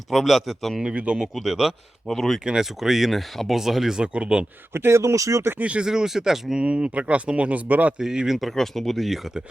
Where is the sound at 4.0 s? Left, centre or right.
Right.